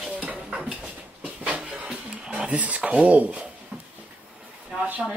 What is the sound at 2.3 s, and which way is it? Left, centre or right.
Speech, right.